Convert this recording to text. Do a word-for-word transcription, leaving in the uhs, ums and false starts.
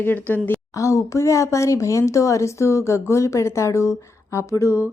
పరిగెడుతుంది. ఆ ఉప్పు వ్యాపారి భయంతో అరుస్తూ గగ్గోలు పెడతాడు. అప్పుడు.